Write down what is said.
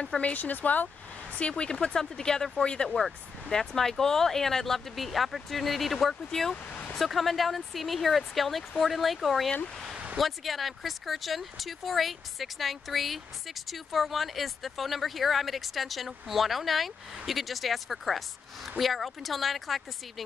Information as well. See if we can put something together for you that works. That's my goal, and I'd love to be opportunity to work with you. So come on down and see me here at Skalnek Ford in Lake Orion. Once again, I'm Chris Kirchen. 248-693-6241 is the phone number here. I'm at extension 109. You can just ask for Chris. We are open till 9 o'clock this evening.